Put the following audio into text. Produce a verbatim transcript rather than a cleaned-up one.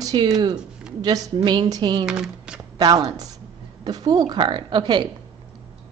To just maintain balance. The Fool card. Okay.